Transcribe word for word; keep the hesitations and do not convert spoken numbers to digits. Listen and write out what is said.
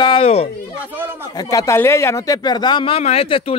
Lado. Cataleya, no te perdás, mamá. Este es tu